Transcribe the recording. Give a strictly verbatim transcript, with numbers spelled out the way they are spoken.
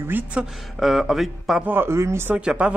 huit, euh, avec par rapport à E M I cinq, il n'y a pas